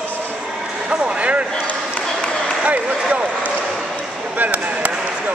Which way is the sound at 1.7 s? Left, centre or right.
Left.